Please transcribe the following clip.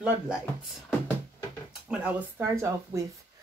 Floodlight. But I will start off with